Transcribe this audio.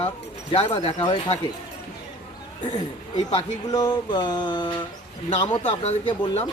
যায় বা দেখা হয়ে থাকে। এই পাখিগুলো নামও তো আপনাদেরকে বললাম।